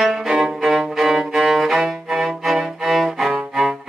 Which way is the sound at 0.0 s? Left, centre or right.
Centre.